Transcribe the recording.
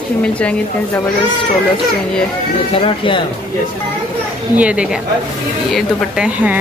मिल जाएंगे इतने ज़बरदस्त स्ट्रोलर्स चाहिए। ये देखें, ये दुपट्टे हैं।